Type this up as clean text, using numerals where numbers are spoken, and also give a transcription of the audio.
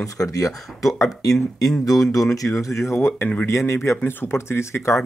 कर दिया। तो अब इन दोनों चीज़ों से जो है वो एनवीडिया ने भी अपने सुपर सीरीज़ के कार्ड।